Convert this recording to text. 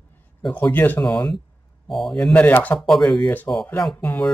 거기에서는 옛날에 약사법에 의해서 화장품을